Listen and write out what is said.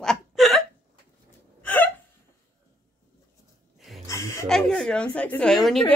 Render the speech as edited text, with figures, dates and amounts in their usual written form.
And you have your own sex toy when you go.